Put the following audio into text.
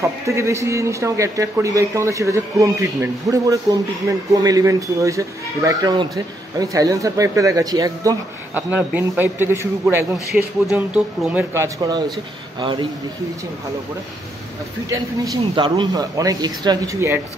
সব থেকে বেশি জিনিসটা আমাকে অ্যাট্রাক্ট করে এই বাইকটার মধ্যে সেটা হচ্ছে ক্রোম ট্রিটমেন্ট। ভরে ভরে Chrome treatment, Chrome elements রয়েছে এই বাইকটার মধ্যে। আমি সাইলেন্সার পাইপটা দেখাচ্ছি, একদম আপনারা বেন পাইপ থেকে শুরু করে একদম শেষ পর্যন্ত ক্রোমের কাজ করা হয়েছে। আর এই দেখিয়ে দিচ্ছি আমি ভালো করে। Fit and finishing দারুণ, অনেক এক্সট্রা কিছু অ্যাড।